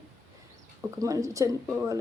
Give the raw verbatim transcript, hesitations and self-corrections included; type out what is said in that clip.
ఒక మనిషి చనిపోవాలి.